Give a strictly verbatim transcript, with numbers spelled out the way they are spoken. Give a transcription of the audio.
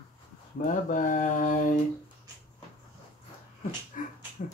Bye-bye.